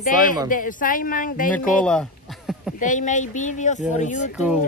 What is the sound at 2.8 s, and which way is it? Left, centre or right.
Speech, left.